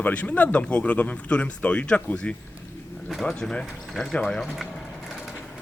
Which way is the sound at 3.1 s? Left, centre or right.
Centre.